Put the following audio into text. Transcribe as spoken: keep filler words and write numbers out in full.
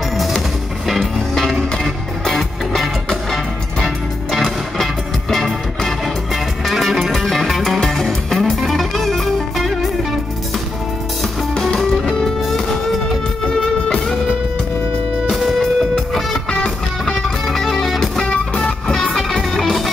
(no speech)